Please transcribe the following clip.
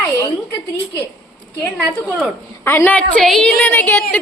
ಎಂಕ 3K ಕೇಳ್ ನಾತು ಕೊಡೋಡು. ಅಣ್ಣ, chain ಗೆತ್ತು.